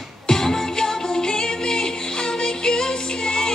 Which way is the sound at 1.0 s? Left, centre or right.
Left.